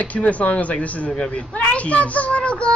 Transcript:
Like 2 minutes long, I was like, this isn't gonna be a When I tease. saw the little girl.